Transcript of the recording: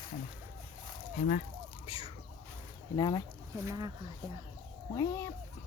เห็นไหม เห็นหน้าไหม เห็นหน้าค่ะเดี๋ยว แวบ